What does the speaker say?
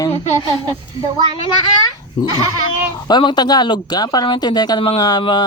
Duwa na na ah. Oy, magtagalog ka para maintindihan ka ng mga.